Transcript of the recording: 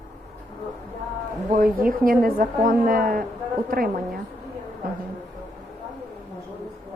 Ну, Бо їхнє незаконне утримання. Суді я не бачила цього клопотання, не можу.